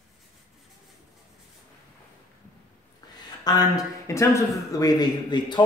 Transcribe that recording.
And in terms of the way they talk.